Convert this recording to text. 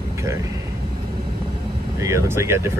Okay. There you go. Looks like you got different.